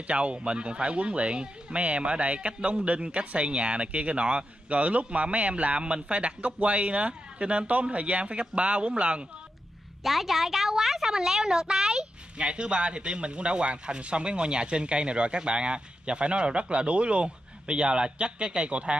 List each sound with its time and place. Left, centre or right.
0.0 s speech: right
10.0 s speech: centre; by 18.9 s right